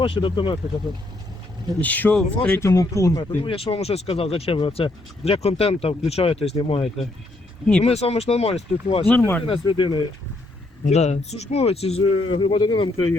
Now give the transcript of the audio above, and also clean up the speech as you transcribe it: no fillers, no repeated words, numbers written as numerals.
Ваші документи тепер. Що в Ваші третьому документи. пункті? Ну, я ж вам вже сказав, зачем ви це для контенту включаєте, знімаєте. Ні, Ну, ми з вами ж нормально спілкувалися. Нормально. Людина з людиною. Да. Службовець із громадянином країни.